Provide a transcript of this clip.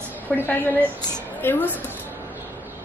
45 minutes? It was.